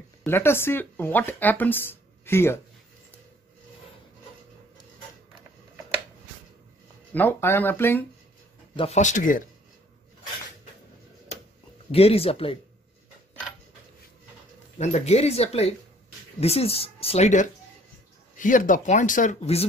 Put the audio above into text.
Let us see what happens here. Now I am applying the first gear. Gear is applied. When the gear is applied, this is slider. Here the points are visible.